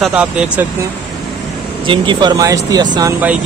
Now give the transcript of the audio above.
साथ आप देख सकते हैं जिनकी फरमाइश थी हसान भाई की।